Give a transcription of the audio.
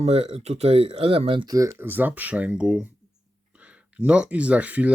Mamy tutaj elementy zaprzęgu. No i za chwilę.